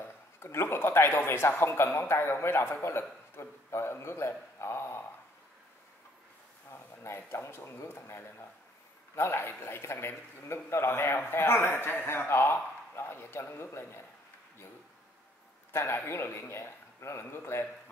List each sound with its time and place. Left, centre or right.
0.0 s speech: left
6.7 s a man's voice: left
15.7 s a man's voice: left